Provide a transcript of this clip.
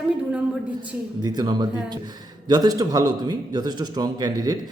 আমি 2 নম্বর দিচ্ছি। দ্বিতীয় নম্বর দিচ্ছ। যথেষ্ট ভালো, তুমি যথেষ্ট স্ট্রং ক্যান্ডিডেট।